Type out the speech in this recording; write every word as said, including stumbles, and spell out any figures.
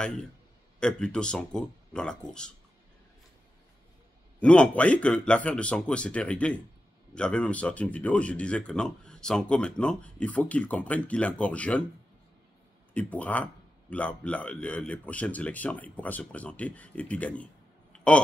Est plutôt Sonko dans la course. Nous, on croyait que l'affaire de Sonko s'était réglée. J'avais même sorti une vidéo, je disais que non, Sonko maintenant, il faut qu'il comprenne qu'il est encore jeune. Il pourra, la, la, les prochaines élections, il pourra se présenter et puis gagner. Or,